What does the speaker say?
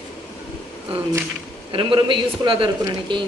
ரொம்ப ரொம்ப யூஸ்ஃபுல்லாக தான் இருக்கும்னு நினைக்கிறேன்.